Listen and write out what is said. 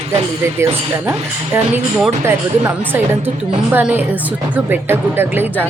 ಇದೆ ದೇವಸ್ಥಾನ. ನೀವು ನೋಡ್ತಾ ಇರ್ಬೋದು, ನಮ್ಮ ಸೈಡಂತೂ ತುಂಬಾ ಸುತ್ತಲೂ ಬೆಟ್ಟ ಗುಡ್ಡಗಳೇ ಜಾಸ್ತಿ.